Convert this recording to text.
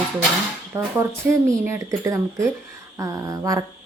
ചൂര. അപ്പോൾ കുറച്ച് മീൻ എടുത്തിട്ട് നമുക്ക്.